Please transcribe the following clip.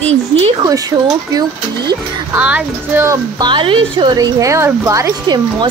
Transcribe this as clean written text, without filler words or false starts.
ही खुश हूँ क्योंकि आज बारिश हो रही है और बारिश के मौसम।